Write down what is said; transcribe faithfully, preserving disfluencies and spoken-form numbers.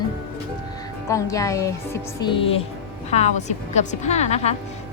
กล่องใหญ่ สิบสี่ พาวสิบเกือบ สิบห้า นะคะ